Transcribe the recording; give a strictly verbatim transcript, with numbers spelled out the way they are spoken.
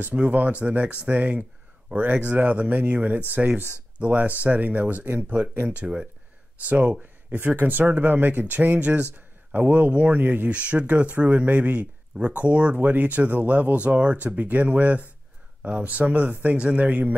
Just move on to the next thing or exit out of the menu, and it saves the last setting that was input into it. So if you're concerned about making changes, I will warn you, you should go through and maybe record what each of the levels are to begin with. Um, some of the things in there you